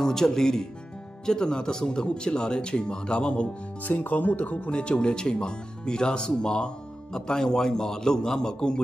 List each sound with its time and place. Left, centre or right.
0.0 s speech: centre; by 3.4 s left
3.8 s speech: left
4.7 s speech: left